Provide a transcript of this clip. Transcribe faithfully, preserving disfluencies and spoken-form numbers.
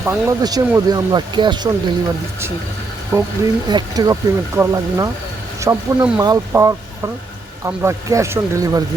বাংলাদেশের মধ্যে আমরা cash on delivery দিচ্ছি, অগ্রিম এক টাকা পেমেন্ট করা লাগবে না। সম্পূর্ণ মাল পাওয়ার পর আমরা cash on delivery দিই।